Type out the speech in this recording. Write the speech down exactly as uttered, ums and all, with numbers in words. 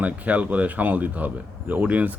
খেয়াল করে সামাল দিতে হবে যে অডিয়েন্স।